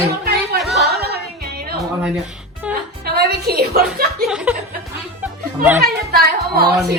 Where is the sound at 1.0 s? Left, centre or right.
Right.